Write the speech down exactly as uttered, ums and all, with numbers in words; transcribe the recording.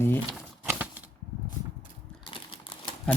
นี้